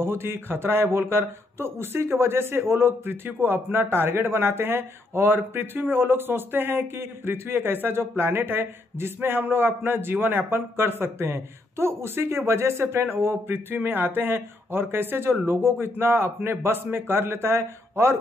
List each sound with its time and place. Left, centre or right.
0.0 s a man's voice: right